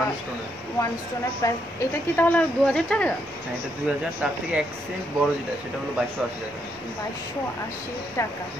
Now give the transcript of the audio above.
One স্টোনের price এটা কি তাহলে 2000 টাকা? হ্যাঁ, এটা 2000। তার থেকে 1 সেন্ট বড় যেটা, সেটা হলো 2280 টাকা। 2280 টাকা।